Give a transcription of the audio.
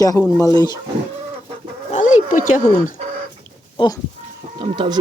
Тягун малий. Малий потягун. О, там та вже.